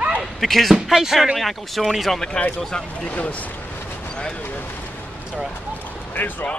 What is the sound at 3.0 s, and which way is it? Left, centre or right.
Speech, left.